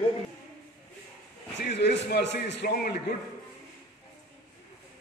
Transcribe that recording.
She is very smart, she is strong, only good.